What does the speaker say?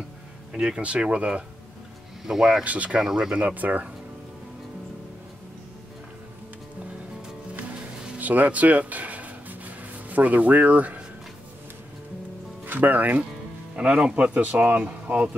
And you can see where the wax is kind of ribboned up there. So that's it for the rear bearing. And I don't put this on all at the